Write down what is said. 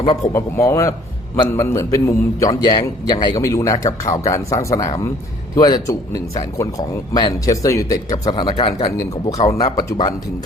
ำหรับผมอะผมมองว่ามันเหมือนเป็นมุมย้อนแย้งยังไงก็ไม่รู้นะกับข่าวการสร้างสนาม ที่ว่าจะจุ 100,000 คนของแมนเชสเตอร์ยูไนเต็ดกับสถานการณ์การเงินของพวกเขาณปัจจุบันถึง